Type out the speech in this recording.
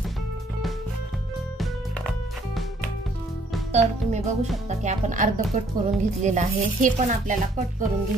तर तुम्ही बघू शकता की आपण अर्ध कट करून घेतलेलं आहे. हे पण आपल्याला कट करून घ्यायचं.